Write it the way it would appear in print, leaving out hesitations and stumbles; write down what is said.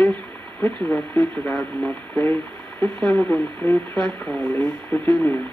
Which is our featured album of the day. This time we're going to play a track called Lake Virginia.